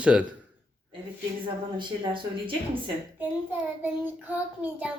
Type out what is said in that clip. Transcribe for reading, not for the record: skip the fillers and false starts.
Evet, Deniz ablana bir şeyler söyleyecek misin? Deniz abla, ben korkmayacağım.